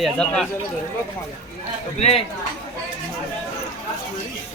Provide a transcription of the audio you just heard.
याचा.